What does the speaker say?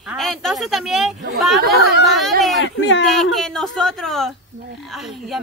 Entonces también vamos a ver de que nosotros... Ay, ya.